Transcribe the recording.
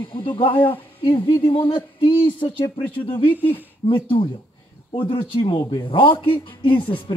Dogaja in vidimo na tisoče prečudovitih metuljev. Odročimo obe roki in se.